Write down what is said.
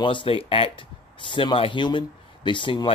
Once they act semi-human, they seem like